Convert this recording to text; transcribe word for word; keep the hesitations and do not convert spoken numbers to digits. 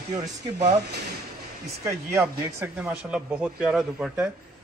और इसके बाद इसका ये आप देख सकते हैं माशाल्लाह बहुत प्यारा दुपट्टा है।